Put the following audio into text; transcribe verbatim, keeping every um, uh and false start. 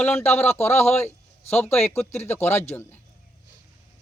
সম্মেলনটা আমরা করা হয় সবকে একত্রিত করার জন্যে।